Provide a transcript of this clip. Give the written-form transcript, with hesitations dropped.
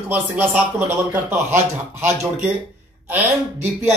कुमार सिंगला साहब को मैं नमन करता हूं हाथ जोड़ के, एंड DPI।